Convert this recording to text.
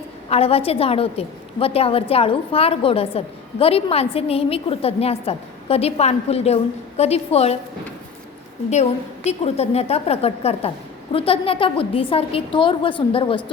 आळवाचे झाड होते व त्यावरचे आळू फार गोड असत. गरीब माणसे नेहमी कृतज्ञ असतात. कधी पानफूल देऊन, कधी फळ देऊन ती कृतज्ञता प्रकट करतात. कृतज्ञता बुद्धीसारखी थोर व सुंदर वस्तू.